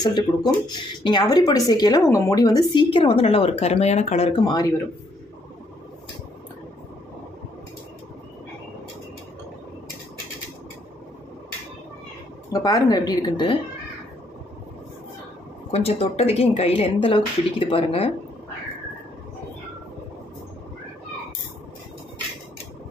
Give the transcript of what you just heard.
Result கொடுக்கும். நீங்கள் அவரிப்பொடி சேர்க்கையில் உங்கள் முடி வந்து சீக்கிரம் வந்து நல்லா ஒரு கருமையான கலருக்கு மாறி வரும். இங்கே பாருங்கள் எப்படி இருக்குன்ட்டு. கொஞ்சம் தொட்டதுக்கே என் கையில் எந்த அளவுக்கு பிடிக்குது பாருங்கள்.